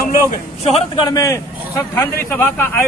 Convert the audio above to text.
हम लोग शोहरतगढ़ में श्रद्धांजलि सभा का।